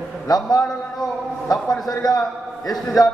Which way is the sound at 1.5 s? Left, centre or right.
Centre.